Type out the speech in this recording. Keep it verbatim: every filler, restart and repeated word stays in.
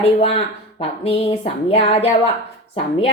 വാ പത്നീ സംയാജവ. സംയ.